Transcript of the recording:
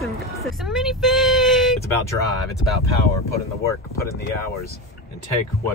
Some minifigs. It's about drive, it's about power, put in the work, put in the hours, and take what